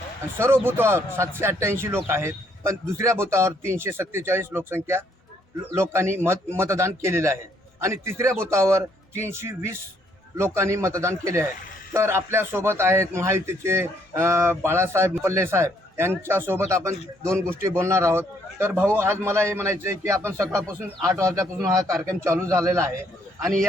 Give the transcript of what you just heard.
आणि सर्व बुथावर 788 लोक आहेत, पण दुसऱ्या बुथावर 347 लोकसंख्या लोकांनी मतदान केलेलं आहे आणि तिसऱ्या बुथावर 320 लोकांनी मतदान केले आहे. तर आपल्यासोबत आहेत महायुतीचे बाळासाहेब पल्ले साहेब, यांच्यासोबत आपण दोन गोष्टी बोलणार आहोत. तर भाऊ, आज मला हे म्हणायचं आहे की आपण सकाळपासून 8 वाजल्यापासून हा कार्यक्रम चालू झालेला आहे आणि या